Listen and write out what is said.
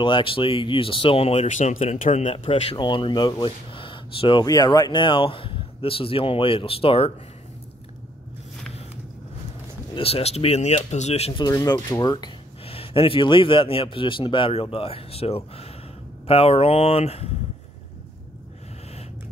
It'll actually use a solenoid or something and turn that pressure on remotely. So yeah, right now, this is the only way it'll start. This has to be in the up position for the remote to work. And if you leave that in the up position, the battery will die. So power on.